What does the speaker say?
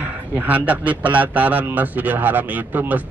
Yang handak di pelataran Masjidil Haram itu.